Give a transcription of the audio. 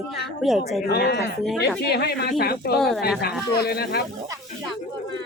ผู้ใหญ่ใจดีนะคะซื้อให้กับ FC ให้มา พี่ยู สามตัว ทูบเบอร์นะคะ ใส่สามตัวเลยนะครับ